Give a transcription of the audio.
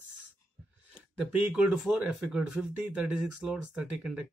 The P equal to 4, F equal to 50, 36 slots, 30 conductors.